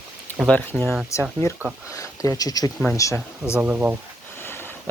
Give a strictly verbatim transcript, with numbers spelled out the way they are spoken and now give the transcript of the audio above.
Верхня ця мірка, то я чуть-чуть менше заливав.